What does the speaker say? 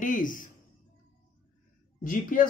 Is GPS.